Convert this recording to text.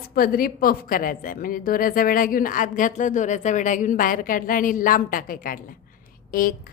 पदरी पफ करायचा आहे, म्हणजे दोऱ्याचा वेढा घेऊन आत घातला, दोऱ्याचा वेढा घेऊन बाहेर काढला आणि लांब टाके काढला. एक.